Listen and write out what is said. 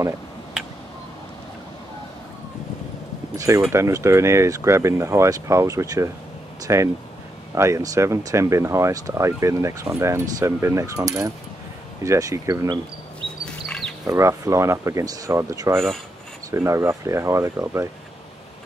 On it. You can see what Daniel's doing here is grabbing the highest poles, which are 10, 8 and 7. 10 being the highest, 8 being the next one down, 7 being the next one down. He's actually giving them a rough line up against the side of the trailer, so we know roughly how high they've got to be.